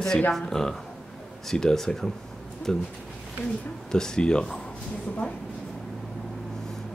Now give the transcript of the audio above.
See the side come. Then Here we come. The see. Say goodbye.